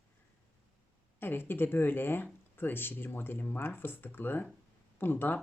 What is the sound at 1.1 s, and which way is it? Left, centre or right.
Speech, left.